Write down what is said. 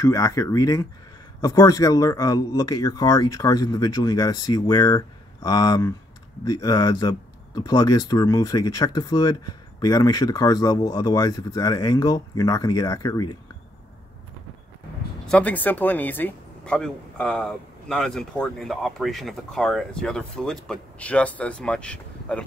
True accurate reading. Of course, you got to look at your car. Each car is individual, and you got to see where the plug is to remove so you can check the fluid. But you got to make sure the car is level. Otherwise, if it's at an angle, you're not going to get accurate reading. Something simple and easy. Probably not as important in the operation of the car as the other fluids, but just as much an